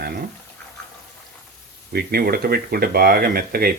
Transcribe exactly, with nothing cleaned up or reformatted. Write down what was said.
వీటిని ఉడకబెట్టుకుంటే బాగా మెత్తగా.